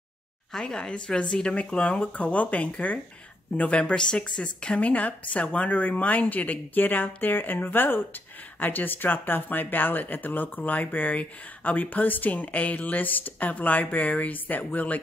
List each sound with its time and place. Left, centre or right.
0.5 s a woman's voice: centre; by 15.0 s left